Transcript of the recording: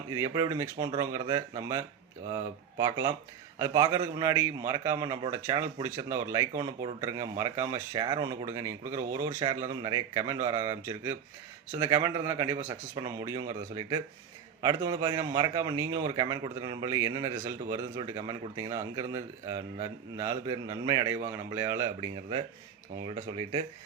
இது எப்படி எப்படி மிக்ஸ் பண்ணுறோங்கிறத நம்ம பார்க்கலாம். அது பார்க்குறதுக்கு முன்னாடி மறக்காமல் நம்மளோட சேனல் பிடிச்சிருந்தா ஒரு லைக் ஒன்று போட்டுவிட்ருங்க. மறக்காமல் ஷேர் ஒன்று கொடுங்க. நீங்கள் கொடுக்குற ஒரு ஒரு ஷேர்லேருந்தும் நிறைய கமெண்ட் வர ஆரம்பிச்சிருக்கு. ஸோ இந்த கமெண்ட் இருந்தால் கண்டிப்பாக சக்ஸஸ் பண்ண முடியுங்கிறத சொல்லிட்டு, அடுத்து வந்து பார்த்தீங்கன்னா மறக்காமல் நீங்களும் ஒரு கமெண்ட் கொடுத்துட்டு நண்பர்களே, என்னென்ன ரிசல்ட் வருதுன்னு சொல்லிட்டு கமெண்ட் கொடுத்தீங்கன்னா அங்கேருந்து 4 பேர் நன்மை அடைவாங்க நம்மளையால் அப்படிங்கிறத உங்கள்கிட்ட சொல்லிவிட்டு.